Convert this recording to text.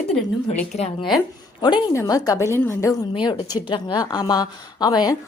முழிக்கிறாங்க. உடனே நம்ம கபிலன் வந்து உண்மையை உடைச்சிட்றாங்க. ஆமாம், அவன்